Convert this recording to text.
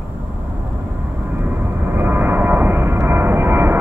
(no speech)